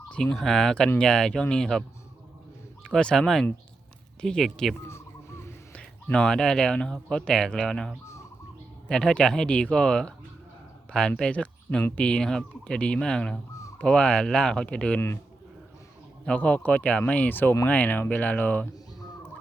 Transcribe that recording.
สิงหากันยาช่วงนี้ครับ ก็สามารถ ที่จะเก็บ หน่อได้แล้วนะครับก็แตกแล้วนะครับ แต่ถ้าจะให้ดีก็ ผ่านไปสัก1 ปีนะครับ จะดีมากนะครับ เพราะว่ารากเขาจะเดิน แล้วก็จะไม่โทรมง่ายนะเวลาเรา